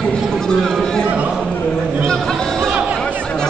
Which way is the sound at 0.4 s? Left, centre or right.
Centre.